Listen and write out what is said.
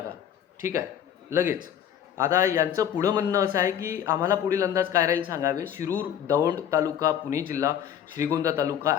ठीक आहे, लगेच आता यांचं पुढं म्हणणं असं आहे की आम्हाला पुढील अंदाज काय राहील सांगावे. शिरूर, दौंड तालुका, पुणे जिल्हा, श्रीगोंदा तालुका.